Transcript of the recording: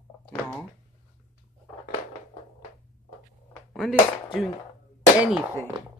No. When is doing anything?